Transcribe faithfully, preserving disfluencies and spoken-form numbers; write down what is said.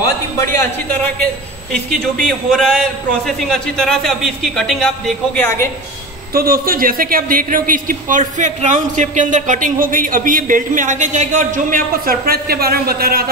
बहुत ही बढ़िया अच्छी तरह के इसकी जो भी हो रहा है प्रोसेसिंग अच्छी तरह से। अभी इसकी कटिंग आप देखोगे आगे। तो दोस्तों जैसे कि आप देख रहे हो कि इसकी perfect round shape के अंदर कटिंग हो गई। अभी ये बेल्ट में आगे जाएगा और जो मैं आपको सरप्राइज के बारे में बता रहा था।